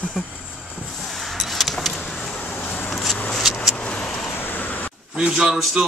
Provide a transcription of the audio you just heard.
Me and John were still